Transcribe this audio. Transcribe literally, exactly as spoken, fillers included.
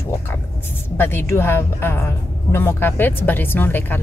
Walk carpets, but they do have uh, normal carpets, but it's not like a